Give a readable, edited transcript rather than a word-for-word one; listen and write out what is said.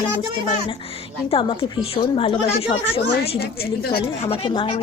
বুঝতে পারে না, কিন্তু আমাকে ভীষণ ভালোবাসে, সবসময় ঝিলিক ঝিলিক বলে আমাকে মা।